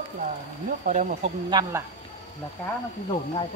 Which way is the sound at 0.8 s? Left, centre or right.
Right.